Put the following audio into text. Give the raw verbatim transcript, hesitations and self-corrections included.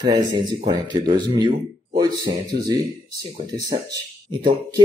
trezentos e quarenta e dois mil oitocentos e cinquenta e sete. Então, Q